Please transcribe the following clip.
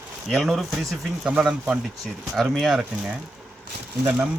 700 free shipping, Tamil Nadu, Pondicherry. அருமையாக இருக்குங்க. இந்த நம்பர்.